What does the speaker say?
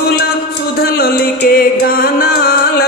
సుధలొలికే గానాల.